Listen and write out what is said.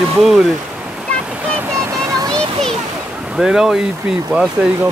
Your booty. Dr. K said they don't eat people. They don't eat people. I said you gonna.